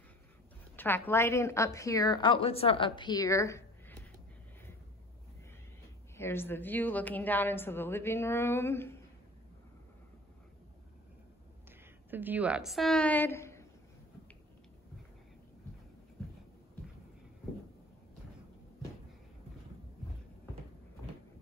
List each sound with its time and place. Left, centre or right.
0.7 s a woman's voice: centre
6.1 s a woman's voice: centre
12.1 s a woman's voice: centre